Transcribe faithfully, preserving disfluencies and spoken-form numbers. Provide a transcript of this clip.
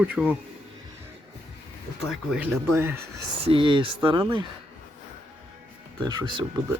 Так виглядає з цієї сторони. Теж ось буде.